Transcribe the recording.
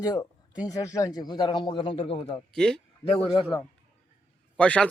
300-400 আনছি, পূজার কাম গেলাম দুর্গা পূজার। কি? লেগুর গেছিলাম। পয়সা।